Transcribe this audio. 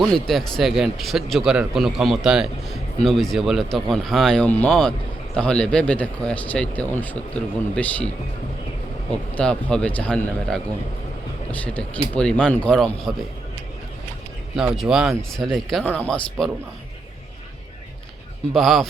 আগুনই তো এক সেকেন্ড সহ্য করার কোনো ক্ষমতা নেই। নবীজি বলে তখন হায় উম্মত, তাহলে ভেবে দেখো এর চাইতে 69 গুণ বেশি উত্তাপ হবে জাহান্নামের আগুন, তো সেটা কি পরিমাণ গরম হবে। নওজোয়ান ছেলে কেন নামাজ পড়ো না? বাপ।